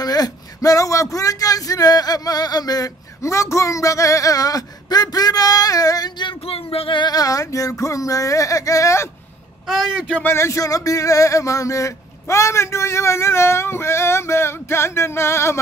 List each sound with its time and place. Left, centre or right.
0.0 s speech: left
3.2 s speech: left
7.0 s a sound: left
9.7 s a man's voice: centre
10.2 s speech: left